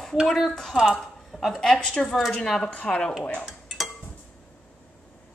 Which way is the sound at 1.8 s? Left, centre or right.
Centre.